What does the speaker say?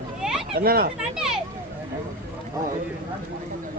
అన్నా.